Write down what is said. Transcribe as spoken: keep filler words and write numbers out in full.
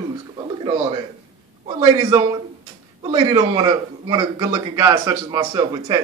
Come on, look at all that. What ladies don't want? What lady don't want a want a good-looking guy such as myself with tattoos?